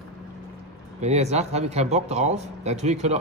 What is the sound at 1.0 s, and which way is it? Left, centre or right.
Speech, right.